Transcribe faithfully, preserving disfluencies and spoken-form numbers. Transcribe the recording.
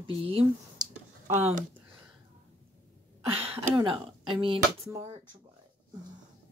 Be. Um, I don't know. I mean, it's March, what?